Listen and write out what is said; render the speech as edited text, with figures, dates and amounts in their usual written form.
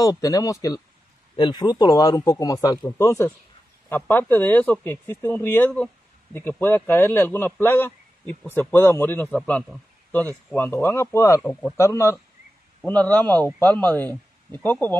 Obtenemos que el fruto lo va a dar un poco más alto. Entonces, aparte de eso, que existe un riesgo de que pueda caerle alguna plaga y pues se pueda morir nuestra planta. Entonces, cuando van a podar o cortar una rama o palma de coco,